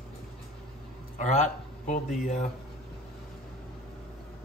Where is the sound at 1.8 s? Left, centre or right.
Left.